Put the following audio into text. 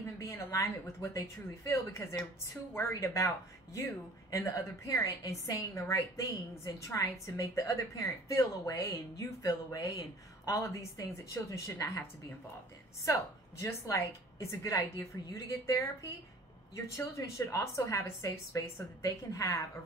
Even be in alignment with what they truly feel because they're too worried about you and the other parent and saying the right things and trying to make the other parent feel away and you feel away and all of these things that children should not have to be involved in. So just like it's a good idea for you to get therapy, your children should also have a safe space so that they can have a